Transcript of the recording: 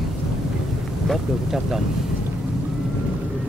Bóp được 100 đồng.